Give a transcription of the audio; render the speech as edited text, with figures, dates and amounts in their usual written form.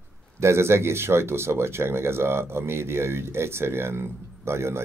De ez az egész sajtószabadság, meg ez a médiaügy egyszerűen nagyon-nagyon.